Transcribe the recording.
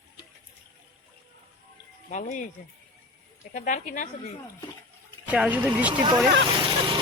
ভালোই হয়েছে। একটা দাঁড় কিনা আছে। আর যদি বৃষ্টি পড়ে।